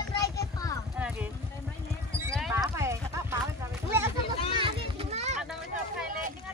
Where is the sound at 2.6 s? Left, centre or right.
Centre.